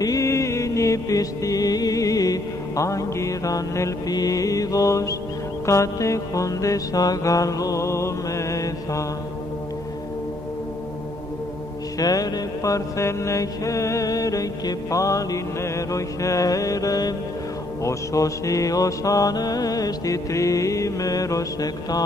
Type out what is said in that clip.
Την πιστή άγκυραν ελπίδος κατέχοντες αγαλώμεθα. Χαίρε Παρθένε, χαίρε και πάλι νερό χαίρε, ως Όσιος ανέστη τρίμερος εκ.